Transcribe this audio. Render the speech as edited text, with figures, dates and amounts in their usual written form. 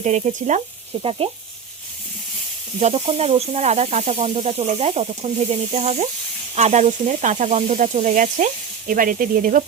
রেখেছিলাম সেটাকে যতক্ষণ না রসুন আর আদার কাঁচা গন্ধটা চলে যায় ততক্ষণ ভেজে নিতে হবে। আদা রসুনের কাঁচা গন্ধটা চলে গেছে। এবার এতে দিয়ে দেবো।